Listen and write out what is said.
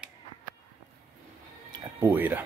É poeira.